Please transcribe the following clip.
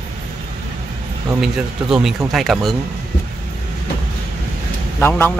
Mình cho dù mình không thay cảm ứng. Đóng đóng.